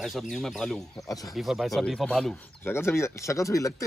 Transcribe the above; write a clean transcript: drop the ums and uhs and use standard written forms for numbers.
भाई साहब नहीं हूँ, मैं भालू हूँ। अच्छा, बी फॉर भाई साहब, बी फॉर भालू। शक्ल से भी लगते।